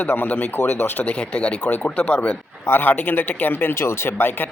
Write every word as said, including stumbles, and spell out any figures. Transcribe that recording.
দামাদামি করে দশটা দেখে একটা গাড়ি ক্রয় করতে পারবেন। আর হাটে কিন্তু একটা ক্যাম্পেইন চলছে, বাইক।